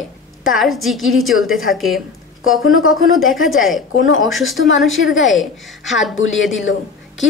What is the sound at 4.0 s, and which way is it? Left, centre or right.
A woman's voice, left.